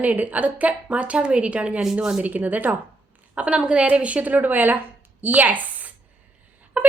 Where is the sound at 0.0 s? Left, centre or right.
Right.